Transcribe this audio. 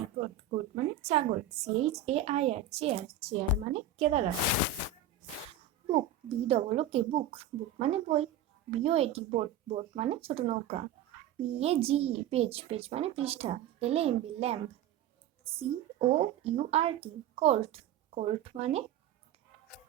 Goat, goat মানে ছাগল। CHAIR chair, chair মানে কেদারা। Book, BOOK book, book মানে বই। BOAT boat, boat মানে ছোট নৌকা। PAGE page, page মানে পৃষ্ঠা। LAMB lamb. COURT court, court মানে।